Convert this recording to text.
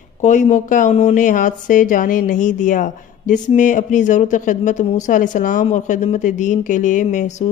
कोई मौका उन्होंने हाथ से जाने नहीं दिया जिसमें अपनी ज़रूरत खिदमत मूसा अलैहिस्सलाम और खिदमत दीन के लिए महसूस।